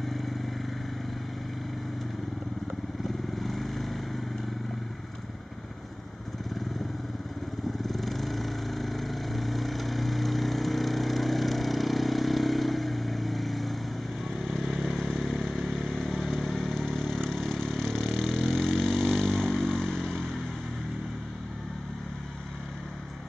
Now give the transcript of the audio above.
(no speech)